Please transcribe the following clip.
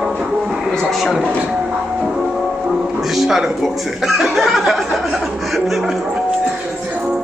It's like shadow boxing. Shadow boxing.